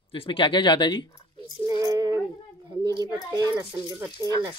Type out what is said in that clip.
तो इसमें क्या क्या जाता है जी? इसमें धनिया के पत्ते, लहसुन के पत्ते, लहसुन।